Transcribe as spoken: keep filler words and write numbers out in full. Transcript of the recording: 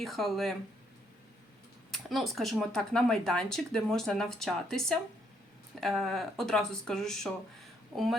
Їхали, ну, скажімо так, на майданчик, де можна навчатися. Е, одразу скажу, що у мене.